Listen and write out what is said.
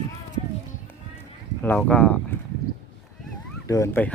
เราก็ เดินไป